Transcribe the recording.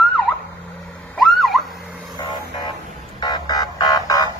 (no speech)